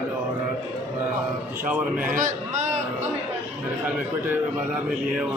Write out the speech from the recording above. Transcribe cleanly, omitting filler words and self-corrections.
और पेशावर में है, मेरे ख्याल में क्वेटा बाज़ार में भी है।